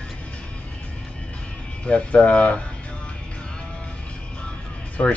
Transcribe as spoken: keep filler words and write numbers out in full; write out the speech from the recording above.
You got uh, sorry.